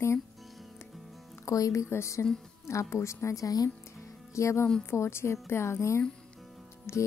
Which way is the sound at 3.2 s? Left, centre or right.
Left.